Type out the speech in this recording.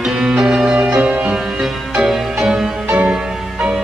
(no speech)